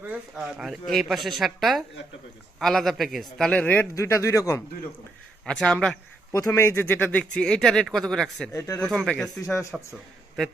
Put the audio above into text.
আর এই পাশে 7টা একটা প্যাকেজ। আলাদা প্যাকেজ। তাহলে রেট দুইটা দুই রকম। দুই রকম। আচ্ছা, আমরা প্রথমে এই যে যেটা দেখছি, এইটা রেট কত করে রাখছেন? এটা প্রথম প্যাকেজ। 33,700।